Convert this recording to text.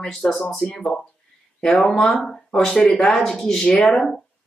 Meditação assim em volta. É uma austeridade que gera